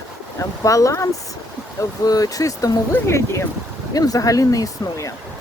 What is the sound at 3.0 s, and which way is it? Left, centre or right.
Speech, left.